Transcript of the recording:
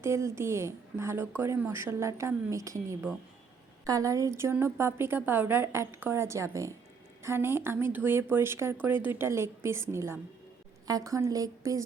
তেল দিয়ে ভালো করে মশলাটা মেখে নিব। কালারের জন্য paprika powder add করা যাবে। এখানে আমি ধুয়ে পরিষ্কার করে দুইটা লেগ পিস নিলাম। এখন লেগ পিস।